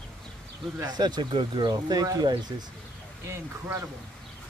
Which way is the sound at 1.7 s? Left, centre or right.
Right.